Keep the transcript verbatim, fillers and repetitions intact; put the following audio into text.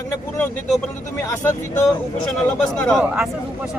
मागण्या पूर्ण होत नाही तोपर्यंत तुम्ही असंच इथं उपोषणाला बसणार आहात? हो, असंच उपोषण.